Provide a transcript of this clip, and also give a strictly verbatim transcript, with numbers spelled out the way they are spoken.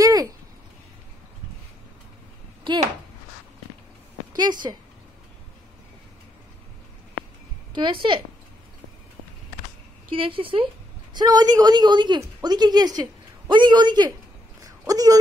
কে কে কে এসছে? কেউ এসছে? কি দেখছিস তুই? সেটা ওইদিকে ওদিকে ওদিকে ওদিকে কি এসছে? ওইদিকে ওদিকে ওদিকে।